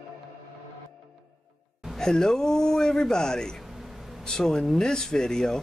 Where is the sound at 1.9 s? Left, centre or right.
Centre.